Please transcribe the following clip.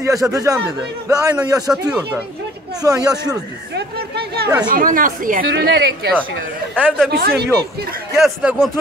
Yaşatacağım dedi. Ve aynen yaşatıyor da. Şu an yaşıyoruz biz. Yaşıyoruz. Ama nasıl yaşıyor? Sürünerek yaşıyoruz. Evde bir şeyim yok. Gelsinler kontrol.